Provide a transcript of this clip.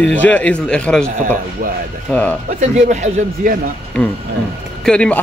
جائز الإخراج الفترة. هو هذا. وتنديروا حاجة مزيانه. كلمة.